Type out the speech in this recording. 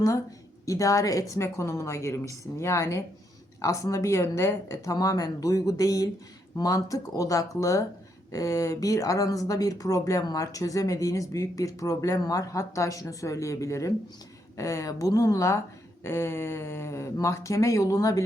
İdare etme konumuna girmişsin. Yani aslında bir yönde tamamen duygu değil, mantık odaklı bir aranızda bir problem var. Çözemediğiniz büyük bir problem var. Hatta şunu söyleyebilirim. Bununla mahkeme yoluna bile